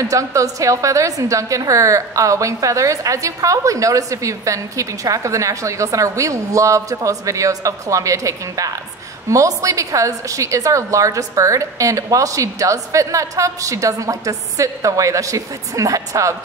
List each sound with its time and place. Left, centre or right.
0.0 s a woman's voice: right